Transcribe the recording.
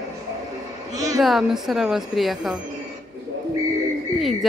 Да, мусоровоз приехал. И